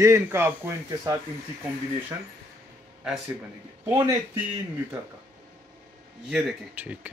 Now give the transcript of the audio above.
ये इनका आपको इनके साथ इनकी कॉम्बिनेशन ऐसे बनेगी, 2.75 मीटर का। ये देखें, ठीक है।